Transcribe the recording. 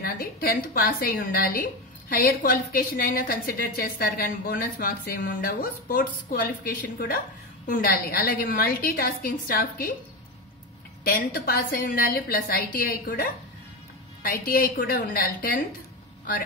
అది 10th pass అయి ఉండాలి. హయ్యర్ క్వాలిఫికేషన్ అయినా కన్సిడర్ చేస్తారు కానీ బోనస్ మార్క్స్ ఏమి ఉండవు. స్పోర్ట్స్ క్వాలిఫికేషన్ కూడా ఉండాలి. అలాగే మల్టీ టాస్కింగ్ స్టాఫ్కి 10th pass అయి ఉండాలి, ప్లస్ ఐటీఐ కూడా ఉండాలి. 10th are.